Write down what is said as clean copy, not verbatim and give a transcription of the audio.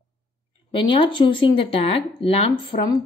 When you are choosing the tag lamp from